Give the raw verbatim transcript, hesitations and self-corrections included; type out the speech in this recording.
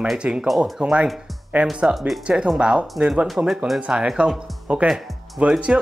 Máy chính có ổn không anh? Em sợ bị trễ thông báo nên vẫn không biết có nên xài hay không. Ok, với chiếc.